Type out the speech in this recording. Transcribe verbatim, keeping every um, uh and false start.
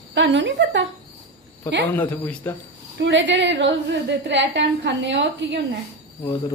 तुहानू नहीं पता? पता होंदा ते पुछदा। टूड़े जेह्ड़े रोज दे त्रै टाइम खाने, ओह् की होना? वो तो।